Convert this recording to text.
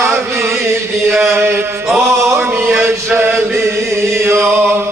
Vidjet on je želio.